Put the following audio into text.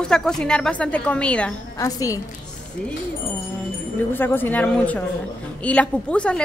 Gusta cocinar bastante comida, así. Sí. Oh, le gusta cocinar mucho, ¿verdad? ¿Y las pupusas le